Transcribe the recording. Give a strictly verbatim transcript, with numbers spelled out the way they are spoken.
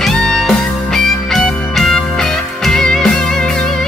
(no speech)